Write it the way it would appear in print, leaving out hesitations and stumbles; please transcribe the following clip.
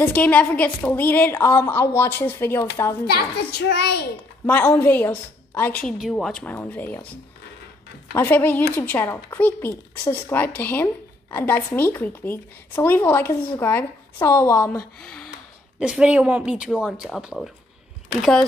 This game ever gets deleted, I'll watch this video 1,000 times. That's a train. My own videos. I actually do watch my own videos. My favorite YouTube channel, Creekbeak. Subscribe to him, and that's me, Creekbeak. So leave a like and subscribe. So, this video won't be too long to upload. Because